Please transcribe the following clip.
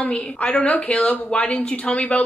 Me? I don't know, Caleb. Why didn't you tell me about